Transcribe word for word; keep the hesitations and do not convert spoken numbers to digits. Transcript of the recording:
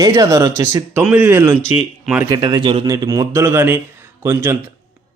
తేజ ధర వచ్చేసి తొమ్మిది వేల నుంచి మార్కెట్ అయితే జరుగుతుంది. ఇటు ముద్దలు కానీ కొంచెం.